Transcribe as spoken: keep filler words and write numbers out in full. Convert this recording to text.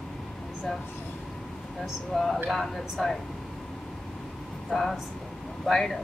Er sagt, das war lange Zeit. Das beide.